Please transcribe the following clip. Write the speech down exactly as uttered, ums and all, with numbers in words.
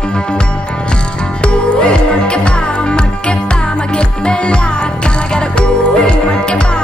Ooh, ma che ba, ma che ba, ma che bella. Can I get a ooh, ma che ba?